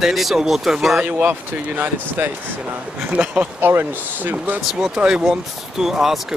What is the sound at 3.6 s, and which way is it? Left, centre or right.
Speech, right.